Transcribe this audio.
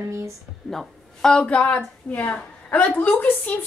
Enemies. No. Oh God, yeah. And like Lucas seems